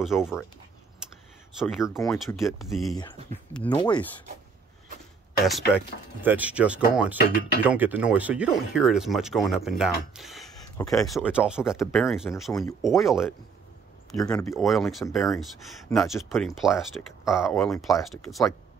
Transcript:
Over it. So you're going to get the noise aspect that's just gone. So you don't get the noise. So you don't hear it as much going up and down. Okay, so it's also got the bearings in there. So when you oil it, you're going to be oiling some bearings, not just putting plastic, oiling plastic. It's like